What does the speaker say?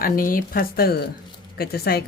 อันนี้พลาสเตอร์ก็จะใส่